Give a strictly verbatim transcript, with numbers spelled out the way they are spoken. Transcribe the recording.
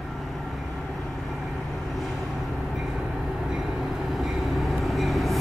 (no speech)